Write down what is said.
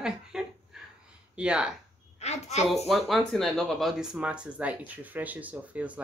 Yeah. So one thing I love about this mask is that it refreshes your face.